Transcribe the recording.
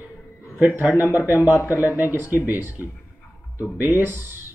फिर third number पे हम बात कर लेते हैं किसकी, बेस की। तो बेस।